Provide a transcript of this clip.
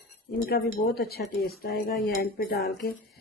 इनका भी बहुत अच्छा टेस्ट आएगा ये एंड पे डाल के।